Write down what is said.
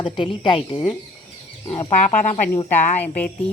அது டெலீட் ஆகிட்டு பாப்பா தான் பண்ணி விட்டா, என் பேத்தி.